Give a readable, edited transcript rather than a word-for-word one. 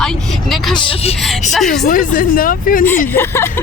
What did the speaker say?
Ay ne kamerası? Şevval sen ne yapıyorsun öyle?